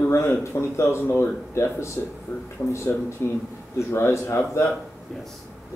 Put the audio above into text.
We're running a $20,000 deficit for 2017. Does Rise have that? Yes.